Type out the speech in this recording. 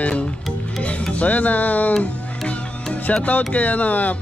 So ayan na. Shoutout kay ano,